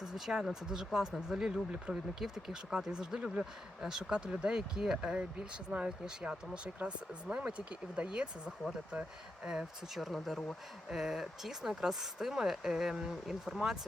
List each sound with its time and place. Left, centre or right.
0.0 s speech: centre